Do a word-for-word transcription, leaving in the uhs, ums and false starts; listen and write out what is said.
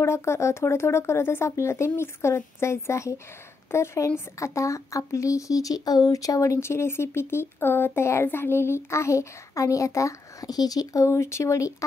थोडं क थोडं थोडं करतच आपल्याला ते मिक्स करत जायचं आहे. तर फ्रेंड्स, आता आपली ही जी अळूच्या वडींची रेसिपी ती तयार झालेली आहे आणि आता ही जी अळूची वडी.